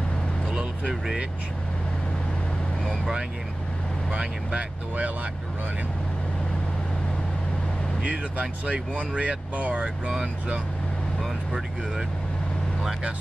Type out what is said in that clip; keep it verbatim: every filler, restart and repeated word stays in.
It's a little too rich. I'm gonna bring him, bring him back the way I like to run him. Usually if I can see one red bar, it runs, uh, runs pretty good. Like I